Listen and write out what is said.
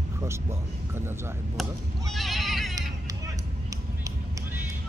First ball, Colonel Zahid bowler.